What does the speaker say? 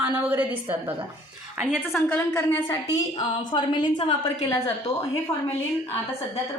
पानं वगैरे दिसतात बघा. आणि ह्याचं संकलन करण्यासाठी फॉर्मेलिनचा वापर केला जातो. हे फॉर्मेलिन आता सध्या तर